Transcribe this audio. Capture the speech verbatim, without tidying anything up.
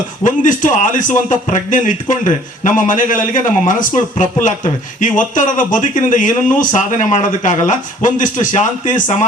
ಒಂದಿಷ್ಟು ಆಲಿಸುವಂತ ಪ್ರಜ್ಞೆಯನ್ನು ಇಟ್ಕೊಂಡ್ರೆ ನಮ್ಮ ಮನೆಗಳಲ್ಲಿ ನಮ್ಮ ಮನಸ್ಸುಗಳು ಪ್ರಫುಲ್ಲ ಆಗ್ತವೆ. ಈ ಒತ್ತಡದ ಬದುಕಿನಿಂದ ಏನನ್ನೂ ಸಾಧನೆ ಮಾಡೋದಕ್ಕಾಗಲ್ಲ. ಒಂದಿಷ್ಟು ಶಾಂತಿ ಸಮ.